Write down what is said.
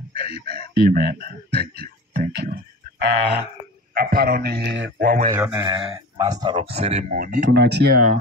Amen. Amen. Thank you. Thank you. Aparo ni waweyo ne master of ceremony. Tunaachia.